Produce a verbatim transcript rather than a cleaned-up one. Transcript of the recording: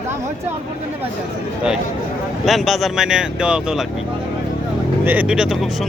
দাম হচ্ছে অল্প জন্য বাজে আছে। তাই লেন, বাজার মাইনে দেওয়া তো লাগবে। এই দুইটা তো খুব সুন্দর।